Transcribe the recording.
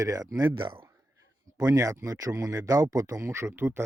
Ряд не дав. Понятно, чому не дав, тому що тут.